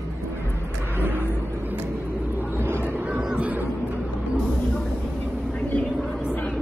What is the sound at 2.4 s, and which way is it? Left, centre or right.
Vehicle, right.